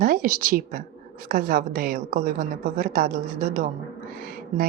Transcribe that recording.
Знаєш, Чіпе, сказав Дейл, коли вони повертались додому.